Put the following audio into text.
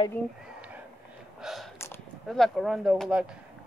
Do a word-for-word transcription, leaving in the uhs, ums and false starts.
Riding. It's like a run though, like.